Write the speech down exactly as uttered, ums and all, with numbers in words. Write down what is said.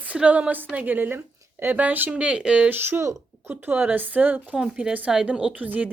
Sıralamasına gelelim. E, ben şimdi e, şu kutu arası komple saydım otuz yedi.